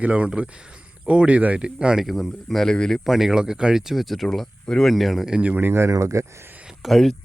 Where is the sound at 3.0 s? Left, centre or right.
Centre.